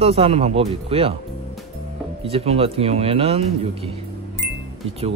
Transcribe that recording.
뜯어서 하는 방법이 있고요. 이 제품 같은 경우에는 여기 이쪽.